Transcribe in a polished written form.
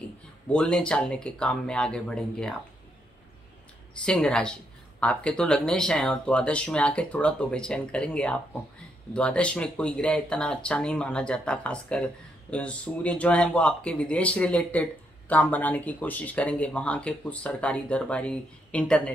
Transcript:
बोलने चालने के काम में आगे बढ़ेंगे आप। सिंह राशि, आपके तो लग्नेश हैं और द्वादश में आके थोड़ा तो बेचैन करेंगे आपको। द्वादश में कोई ग्रह इतना अच्छा नहीं माना जाता, खासकर सूर्य जो है वो आपके विदेश रिलेटेड काम बनाने की कोशिश करेंगे। वहां के कुछ सरकारी दरबारी, इंटरनेट।